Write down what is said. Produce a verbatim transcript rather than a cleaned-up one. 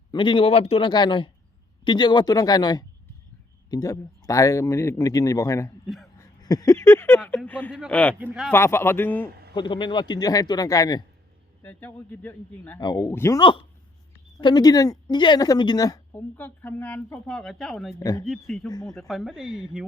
ไม่กินก็บอกว่าไปตรวจร่างกายหน่อย กินเยอะก็ว่าตรวจร่างกายหน่อย กินเยอะตายไม่ได้ไม่ได้กินนี่บอกให้นะ ฝากถึงคนที่ไม่ค่อย เออ กินข้าว ฝากฝากฝากถึงคนที่คอมเมนต์ว่ากินเยอะให้ตรวจร่างกายนี่ แต่เจ้าก็กินเยอะจริงๆนะ เอาหิวเนาะถ้าไม่กินนะแย่นะถ้าไม่กินนะ ผมก็ทำงานพอๆกับเจ้านะอยู่ยี่สิบสี่ชั่วโมงแต่คอยไม่ได้หิว